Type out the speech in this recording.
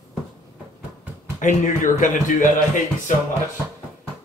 I knew you were gonna do that. I hate you so much.